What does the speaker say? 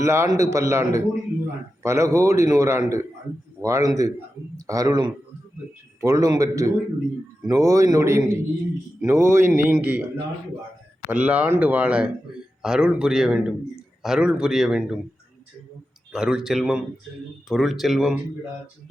பல்லாண்டு பல்லாண்டு பல கோடி நூறாண்டு வாழ்ந்து அருளும் பொருளும் பெற்று நோய் நொடியின்றி நோய் நீங்கி பல்லாண்டு வாழ அருள் புரிய வேண்டும், அருள் புரிய வேண்டும். அருள் செல்வம், பொருள் செல்வம்.